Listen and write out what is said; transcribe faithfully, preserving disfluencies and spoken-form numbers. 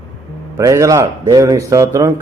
Praise lord. దేవుని స్తోత్రం.